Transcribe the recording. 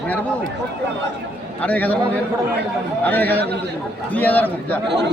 আরো 1000 কম, আরো 1000 কম, 2000 কম যা।